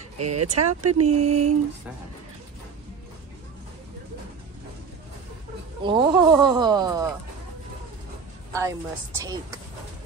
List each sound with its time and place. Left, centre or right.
0.2 s speech: right
1.2 s a sound: centre
5.9 s speech: centre
8.5 s speech: centre